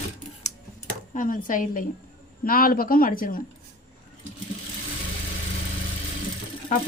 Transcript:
அது மாதிரி சைட்லையும் 4 பக்கம் மடிச்சிருங்க.